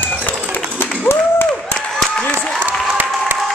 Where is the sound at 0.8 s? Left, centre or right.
Left.